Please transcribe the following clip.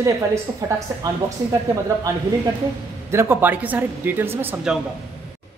चलिए पहले इसको फटाक से अनबॉक्सिंग करते हैं, मतलब अनवीलिंग करते हैं, फिर आपको बारीकी से हर एक डिटेल्स में समझाऊंगा।